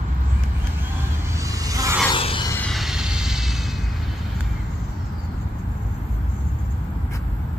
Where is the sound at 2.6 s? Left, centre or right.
Centre.